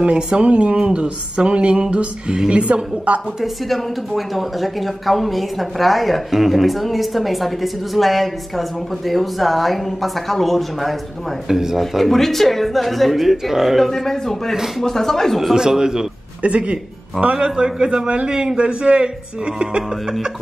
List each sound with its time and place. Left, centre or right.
0.0 s a woman's voice: right
3.6 s a woman's voice: centre
11.4 s a man's voice: centre
11.9 s a woman's voice: centre
15.5 s a man's voice: centre
16.4 s a woman's voice: right